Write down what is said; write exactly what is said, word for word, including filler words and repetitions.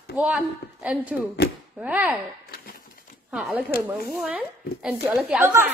One and two. Right. ហ៎ឥឡូវធ្វើមើល one and two ឥឡូវគេឲ្យ។